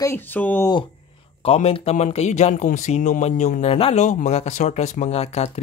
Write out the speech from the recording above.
Okay, so comment naman kayo dyan kung sino man yung nanalo, mga kasorters, mga.